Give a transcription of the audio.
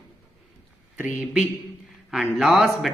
3B. And last but